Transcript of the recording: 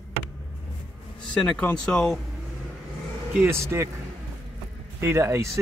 Center console, gear stick, heater AC.